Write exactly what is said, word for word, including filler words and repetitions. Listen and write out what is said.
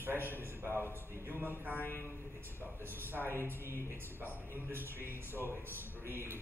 Fashion is about the humankind, it's about the society, it's about the industry, so it's really.